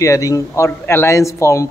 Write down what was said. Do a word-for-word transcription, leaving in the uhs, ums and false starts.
Sharing or alliance form.